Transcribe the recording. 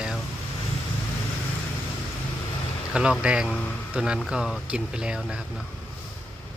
แล้ว กระรอกแดงตัวนั้นก็กินไปแล้วนะครับเนาะ